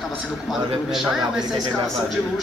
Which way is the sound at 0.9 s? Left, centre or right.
Centre.